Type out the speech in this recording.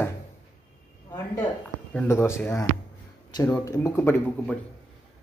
ரெண்டு. ரெண்டு தோசையா? சரி, ஓகே. புக்கு படி, புக்கு படி.